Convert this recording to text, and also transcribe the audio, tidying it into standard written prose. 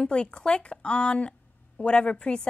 Simply click on whatever preset.